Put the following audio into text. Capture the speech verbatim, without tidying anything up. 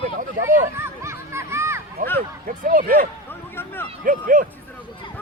가운데 잡아. 가운데 벽 세워, 벽. 벽, 벽.